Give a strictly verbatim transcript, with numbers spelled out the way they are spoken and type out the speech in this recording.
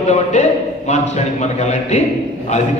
అంటే మార్చడానికి మనకి ఎలాంటి అధికారం.